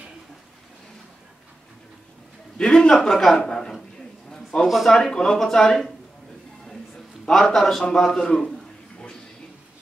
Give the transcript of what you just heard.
विभिन्न प्रकारबाट औपचारिक अनौपचारिक वार्ता र संवादहरू।